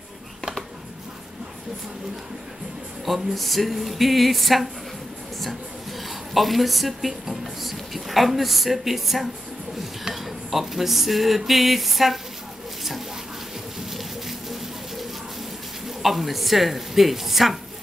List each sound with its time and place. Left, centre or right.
3.1 s speech: centre
6.0 s speech: centre
16.0 s speech: centre